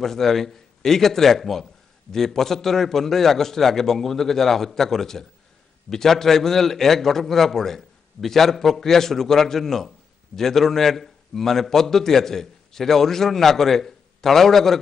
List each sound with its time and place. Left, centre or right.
0.0 s a man's voice: centre